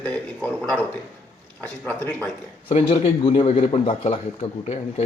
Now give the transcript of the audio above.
ते इन्व्हॉल्व्ह होणार होते, अशी प्राथमिक माहिती आहे. सर, यांच्यावर काही गुन्हे वगैरे पण दाखल आहेत का कुठे आणि काही?